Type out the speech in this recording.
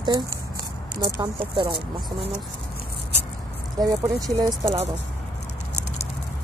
No tanto, pero más o menos. Le voy a poner chile de este lado.